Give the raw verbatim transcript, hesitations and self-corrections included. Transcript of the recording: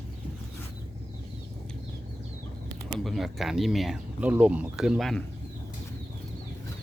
มาเบิ่งอาการอีแม่เราล้มเมื่อคืนวัน